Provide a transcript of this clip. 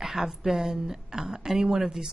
have been any one of these.